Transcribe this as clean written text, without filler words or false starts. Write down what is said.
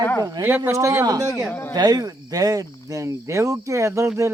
ದೇವಕ್ಕೆ ಎದುರುದಿಲ್ಲ.